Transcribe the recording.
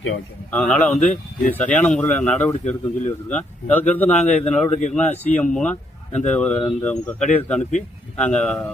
அதனால வந்து இது சரியான முறையில் நடவடிக்கை எடுக்குன்னு சொல்லி வச்சிருக்கோம். அதுக்கடுத்து நாங்கள் இந்த நடவடிக்கைக்குன்னா சிஎம் மூலம் இந்த உங்கள் கடிதத்தை அனுப்பி நாங்கள்.